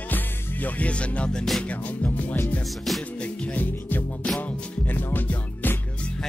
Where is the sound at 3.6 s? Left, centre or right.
Left.